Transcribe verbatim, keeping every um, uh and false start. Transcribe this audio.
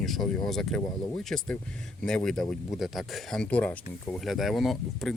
Що його закривало, вичистив, не видавить, буде так антуражненько виглядає. Воно, в принципі,